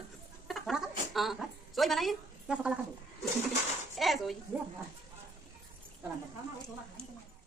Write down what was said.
हाँ, सोई बनाइए। क्या सोई।